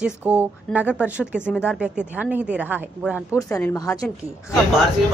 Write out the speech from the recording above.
जिसको नगर परिषद के जिम्मेदार व्यक्ति ध्यान नहीं दे रहा है। बुरहानपुर से अनिल महाजन की खबर।